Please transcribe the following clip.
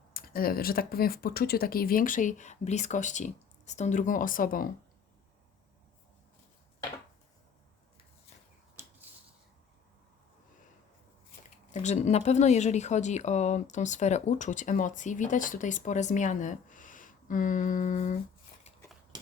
Że tak powiem, w poczuciu takiej większej bliskości z tą drugą osobą. Także na pewno jeżeli chodzi o tą sferę uczuć, emocji, widać tutaj spore zmiany.